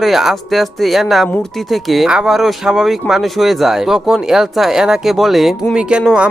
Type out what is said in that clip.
আস্তে আস্তে অ্যানা মূর্তি থেকে আবারও স্বাভাবিক মানুষ হয়ে যায়। তখন এলসা অ্যানাকে বলে, তুমি কেন